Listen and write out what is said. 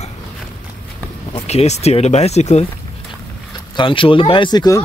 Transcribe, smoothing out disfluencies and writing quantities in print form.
Okay, steer the bicycle. Control the bicycle.